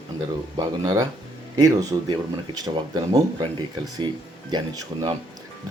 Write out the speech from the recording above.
అందరూ బాగున్నారా? ఈరోజు దేవుడు మనకిచ్చిన వాగ్దానము రండి కలిసి ధ్యానించుకుందాం.